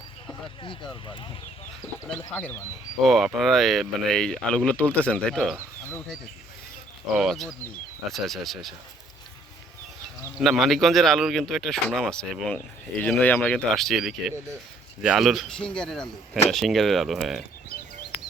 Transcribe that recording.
আমরা কি করবো, আমরা হলো ফাঁকের মানুষ। ও, আপনারা মানে এই আলুগুলো তুলতেছেন, তাই তো? আমরা উঠাইতেছি। ও আচ্ছা। বদলি। আচ্ছা আচ্ছা আচ্ছা আচ্ছা। না, মানিকগঞ্জের আলুর কিন্তু একটা সুনাম আছে এবং এই জন্যই আমরা কিন্তু আসছি এদিকে যে আলুর সিঙ্গারের আলু। হ্যাঁ, সিঙ্গারের আলু, হ্যাঁ।